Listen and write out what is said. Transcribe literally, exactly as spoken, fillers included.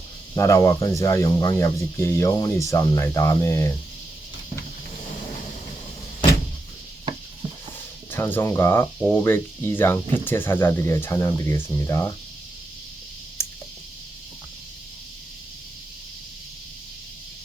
나라와 권세와 영광이 아버지께 영원히 있사옵나이다. 아멘. 찬송가 오백이 장 빛의 사자들이여 찬양드리겠습니다.